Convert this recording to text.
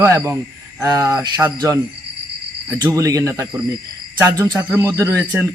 এবং 7 জন যুবলীগের নেতাকর্মী। 4 জন ছাত্রের মধ্যে রয়েছেন।